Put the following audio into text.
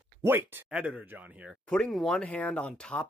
Wait! Editor John here. Putting one hand on top